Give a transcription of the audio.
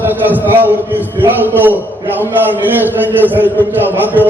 स्तरावरती स्थिरावतो. हे आमदार निलेश लंके साहेब तुमच्या माध्यमातून.